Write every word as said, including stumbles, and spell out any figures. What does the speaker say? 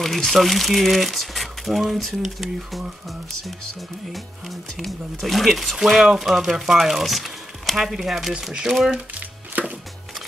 So you get one, two, three, four, five, six, seven, eight, nine, ten, eleven, twelve. You get twelve of their files. Happy to have this for sure.